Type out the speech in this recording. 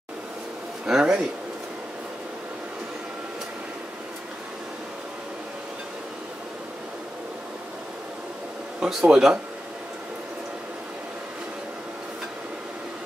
Alrighty. Looks fully done.